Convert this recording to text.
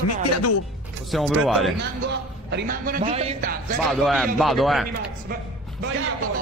Mettila tu. Possiamo provare. Rimango una giusta distanza. Vado, vado. Vai via.